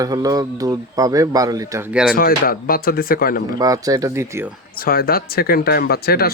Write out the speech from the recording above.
হলো দুধ পাবে 12 লিটার গ্যারান্টি। 6 দাঁত, বাচ্চা দিছে কয় নাম্বার? বাচ্চা এটা দ্বিতীয়। 6 দাঁত, সেকেন্ড টাইম বাচ্চা। এটা।